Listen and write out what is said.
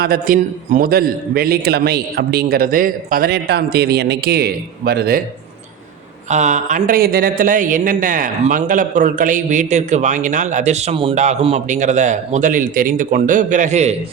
மாதத்தின் முதல் வெள்ளிக்கிழமை அப்படிங்கிறது 18ஆம் தேதி அன்னைக்கு வருது. அன்றைய தினத்தில் என்னென்ன மங்கள பொருட்களை வீட்டிற்கு வாங்கினால் அதிர்ஷ்டம் உண்டாகும் அப்படிங்கிறத முதலில் தெரிந்து கொண்டு பிறகு